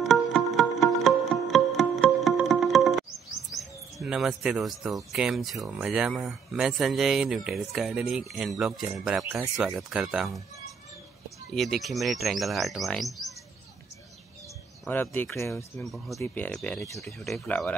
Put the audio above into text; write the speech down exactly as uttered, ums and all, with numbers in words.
नमस्ते दोस्तों, केम छो मजामा। मैं Sanjay new terrace gardening and blog channel पर आपका स्वागत करता हूं। ये देखिए मेरे triangle heart wine, और आप देख रहे हो इसमें बहुत ही प्यारे प्यारे छोटे छोटे फ्लावर।